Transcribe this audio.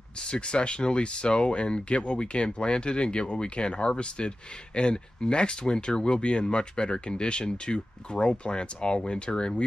successionally sow and get what we can planted and get what we can harvested. And next winter we'll be in much better condition to grow plants all winter, and we